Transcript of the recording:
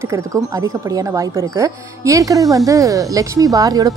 எடுத்துக்கிறதுக்கும் அதிகப்படியான வாய்ப்பு இருக்கு. ஏற்கனவே வந்து லட்சுமி பாரதியோட